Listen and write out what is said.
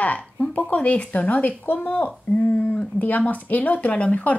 Un poco de esto, ¿no? De cómo, digamos, el otro a lo mejor.